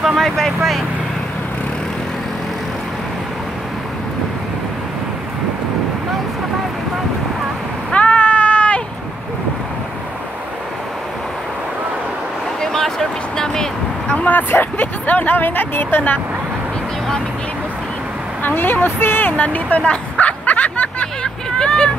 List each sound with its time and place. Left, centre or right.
0.2 s speech: centre
7.9 s a sound: left
12.6 s a sound: centre
13.4 s vehicle: centre
14.3 s speech: left
18.4 s speech: left
19.3 s speech: left
19.8 s hubbub: left
21.5 s vehicle: centre